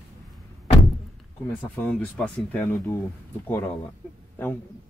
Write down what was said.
Vou começar falando do espaço interno do Corolla. É um